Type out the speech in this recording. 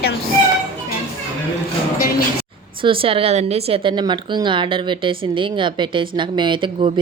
చూశారు కదండి, చైతన్య మటుకు ఇంకా ఆర్డర్ పెట్టేసింది. ఇంకా పెట్టేసినాక మేమైతే గోబీ.